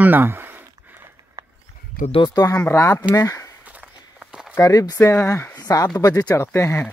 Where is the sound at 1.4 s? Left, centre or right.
Right.